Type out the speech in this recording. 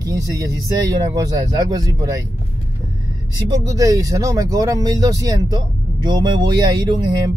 15, 16, una cosa es, algo así por ahí. Sí, porque usted dice, no, me cobran 1200, yo me voy a ir, un ejemplo.